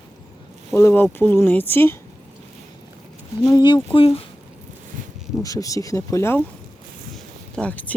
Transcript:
Поливав полуниці гноївкою. Ну, ще всіх не поляв. Так, ці.